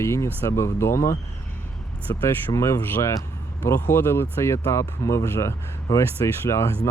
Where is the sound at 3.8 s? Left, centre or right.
Left.